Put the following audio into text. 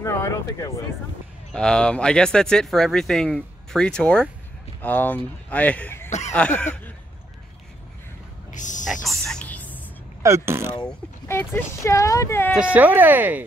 No, I don't think I will. I guess that's it for everything pre-tour. X. No. It's a show day. It's a show day.